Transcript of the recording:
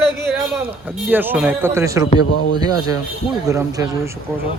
1131 રૂપિયા ભાવ થયા છે. ફૂલ ગરમ છે, જોઈ શકો છો.